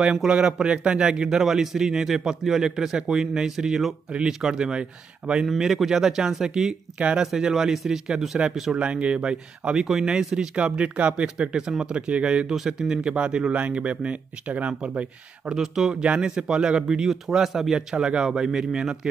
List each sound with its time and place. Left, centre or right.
0.0 s a man's voice: centre
5.6 s a man's voice: centre
7.2 s a man's voice: centre
8.7 s speech: right
9.8 s a man's voice: centre
12.5 s speech: centre; by 15.0 s right
15.4 s a man's voice: centre
16.0 s a man's voice: right